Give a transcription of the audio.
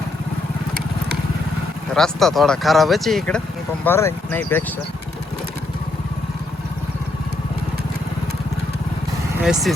रस्ता थोडा खराबच आहे इकडं, पण बरं आहे नाही पेक्षा. SC.